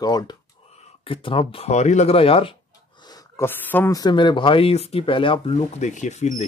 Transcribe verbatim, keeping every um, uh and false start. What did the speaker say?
God, कितना भारी लग रहा है यार, कसम से मेरे भाई। इसकी पहले आप लुक देखिए, फील देखिए।